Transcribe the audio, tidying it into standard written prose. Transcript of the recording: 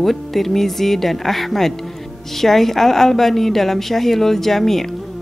Tirmizi, dan Ahmad. Syaikh Al-Albani dalam Syahilul Jami'.